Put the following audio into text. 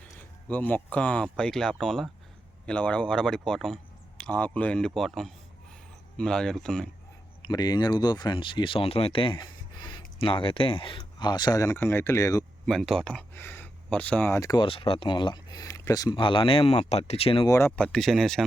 మొక్క పైకి లేపడం వల్ల ఇలా వడబడిపోవటం, ఆకులు ఎండిపోవటం ఇలా జరుగుతున్నాయి. మరి ఏం జరుగుతుందో ఫ్రెండ్స్, ఈ సంవత్సరం అయితే నాకైతే ఆశాజనకంగా అయితే లేదు బంతి తోట, అధిక వర్షపాతం వల్ల. ప్లస్ అలానే మా పత్తి చేను కూడా, పత్తి చేను వేసాను.